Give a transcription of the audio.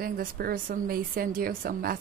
This person may send you some